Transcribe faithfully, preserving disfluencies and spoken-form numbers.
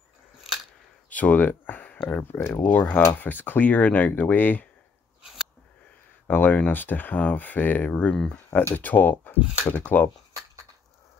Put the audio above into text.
so that our lower half is clear and out the way, allowing us to have uh, room at the top for the club.